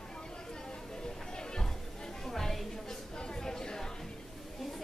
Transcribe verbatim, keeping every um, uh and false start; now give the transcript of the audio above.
All right, angels, let's get to work.